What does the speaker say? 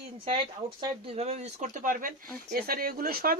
Inside outside দুইভাবে use করতে পারবেন। এছাড়া এগুলো সব।